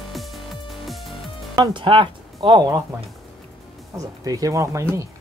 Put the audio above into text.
Contact. Oh, went off my. That was a big hit, went off my knee.